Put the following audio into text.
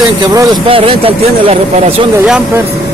Que Brothers Car Rental tiene la reparación de jumpers.